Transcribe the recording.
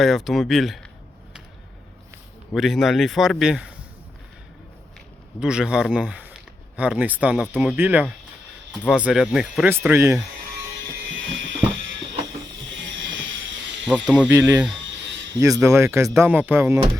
Автомобіль в оригінальній фарбі. Дуже гарний стан автомобіля. Два зарядних пристрої. В автомобілі їздила якась дама, певно.